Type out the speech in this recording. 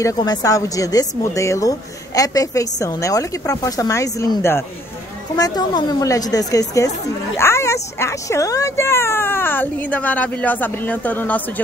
Começar o dia desse modelo é perfeição, né? Olha que proposta mais linda. Como é teu nome, mulher de Deus, que eu esqueci? Ai, a Xandra! Linda, maravilhosa, brilhantando o nosso dia.